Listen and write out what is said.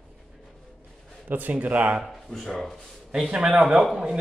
Dat vind ik raar. Hoezo? Heet jij mij nou welkom in